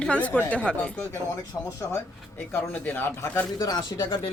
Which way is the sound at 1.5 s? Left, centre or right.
Left.